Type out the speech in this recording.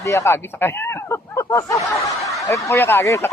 Di akagi sakay. Ay, kuya kagi sakay.